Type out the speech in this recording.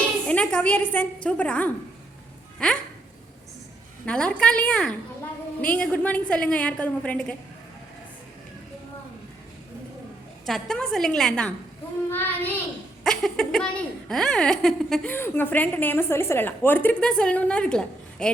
என்ன கவியரசன், சூப்பரா? ஆ, நல்லா இருக்கா இல்லையா? நீங்கள் குட் மார்னிங் சொல்லுங்கள் யாருக்காவது உங்கள் ஃப்ரெண்டுக்கு. சத்தமாக சொல்லுங்களேன் தான். Good morning. Good morning. உங்கள் ஃப்ரெண்டு நேமை சொல்லி சொல்லலாம். ஒருத்தருக்கு தான் சொல்லணும்னா இருக்குல்ல.